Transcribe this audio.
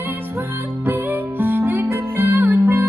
Worth.